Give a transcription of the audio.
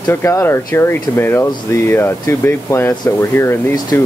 Took out our cherry tomatoes, the two big plants that were here in these two